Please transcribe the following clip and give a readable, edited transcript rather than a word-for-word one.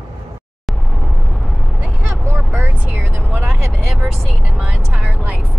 They have more birds here than what I have ever seen in my entire life.